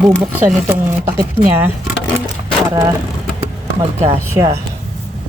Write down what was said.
Bubuksan itong takip niya para magkasya.